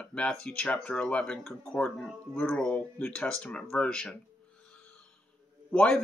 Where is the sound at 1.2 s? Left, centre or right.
Centre.